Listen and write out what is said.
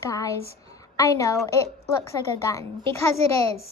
Guys, I know it looks like a gun because it is.